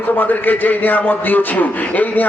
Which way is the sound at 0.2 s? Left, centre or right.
Left.